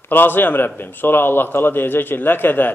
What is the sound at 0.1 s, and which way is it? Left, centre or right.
A man's voice, left.